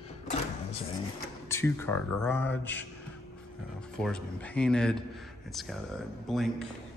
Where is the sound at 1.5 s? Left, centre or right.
Centre.